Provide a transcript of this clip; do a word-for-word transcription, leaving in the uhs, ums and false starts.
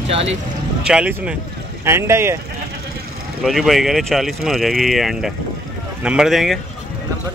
चालीस। चालीस में एंड है ये। लो जी भाई कह रहे चालीस में हो जाएगी ये एंड है। नंबर देंगे? नंबर।